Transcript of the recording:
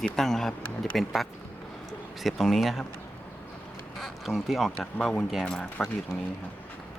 ติดตั้งนะครับ มันจะเป็นปลั๊ก เสียบตรงนี้นะครับ ตรงที่ออกจากเบ้ากุญแจมาปลั๊กอยู่ตรงนี้นะครับ